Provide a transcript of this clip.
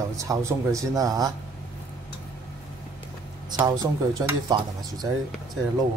就抄鬆佢先啦嚇，抄鬆佢，將啲飯同埋薯仔即係撈。